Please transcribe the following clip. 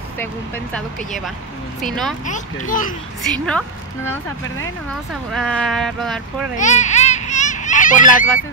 Según pensado que lleva. Si no, nos vamos a perder, nos vamos a rodar por las bases.